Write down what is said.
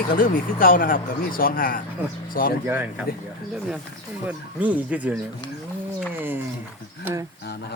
ก็ลืมอีกคือเก่านะครับก็มี25 2 เดี๋ยวนะครับเดี๋ยว เริ่มเนี่ยเบิ่น มีอีกอยู่เดียวนี่ เออ นะครับ